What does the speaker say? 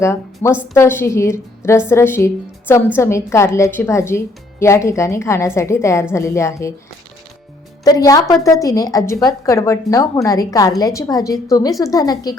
मस्त अशी ही रसरशीत चमचमीत कारल्याची भाजी या ठिकाणी खाण्यासाठी तयार झालेली आहे. तर या पद्धतीने अजिबात कडवट न होणारी कारल्याची भाजी तुम्ही सुद्धा नक्की.